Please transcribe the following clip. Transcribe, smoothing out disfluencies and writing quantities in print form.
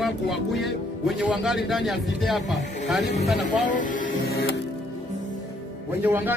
Wako wakuye wenye wangali ndani ya cité hapa, karibu sana kwao wenye wangali.